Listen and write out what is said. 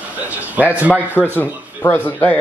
That's my Christmas present there.